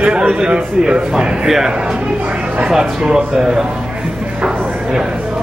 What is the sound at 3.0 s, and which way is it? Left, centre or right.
Speech, centre.